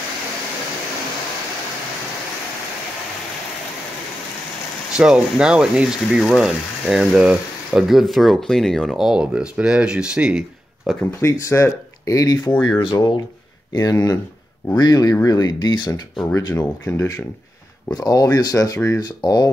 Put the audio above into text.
So now it needs to be run, and a good thorough cleaning on all of this. But as you see, a complete set, 84 years old, in really, really decent original condition, with all the accessories, all